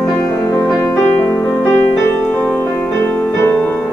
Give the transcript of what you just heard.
(no speech)